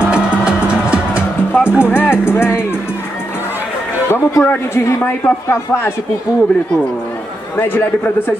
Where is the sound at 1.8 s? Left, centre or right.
Left.